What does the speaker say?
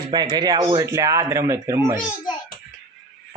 ભાઈ ઘરે આવું એટલે આ જ રમત રમવાની.